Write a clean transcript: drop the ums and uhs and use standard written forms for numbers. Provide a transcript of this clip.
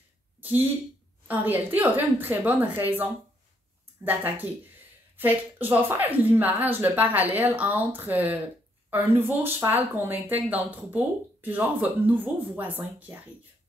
qui, en réalité, aurait une très bonne raison d'attaquer. Fait que je vais faire l'image, le parallèle entre un nouveau cheval qu'on intègre dans le troupeau, puis genre votre nouveau voisin qui arrive.